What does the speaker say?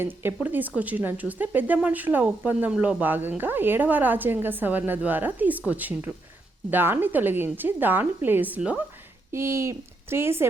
ఎప్పుడు తీసుకొచ్చిండ్రు అని చూస్తే పెద్ద మనుషుల ఒప్పందంలో భాగంగా 7వ రాజ్యాంగ సవరణ ద్వారా తీసుకొచ్చిండ్రు. దాన్ని తొలగించి దాని ప్లేస్లో ఈ 3